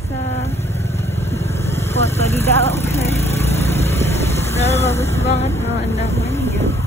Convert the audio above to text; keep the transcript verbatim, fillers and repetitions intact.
Bisa foto di dalam, guys. Udah bagus banget pemandangannya.